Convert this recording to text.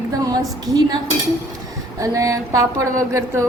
એકદમ મસ્ત ઘી નાખું છું અને પાપડ વગર તો.